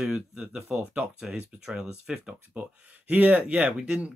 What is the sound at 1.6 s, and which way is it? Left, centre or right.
Speech, centre.